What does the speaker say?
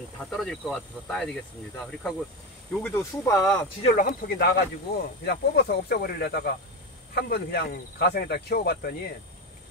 다 떨어질 것 같아서 따야 되겠습니다. 그렇게 하고 여기도 수박 지절로 한 폭이 나가지고 그냥 뽑아서 없애버리려다가 한번 그냥 가생에다 키워봤더니.